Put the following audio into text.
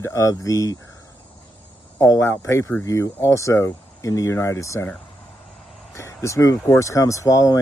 Of the All Out pay-per-view, also in the United Center. This move, of course, comes following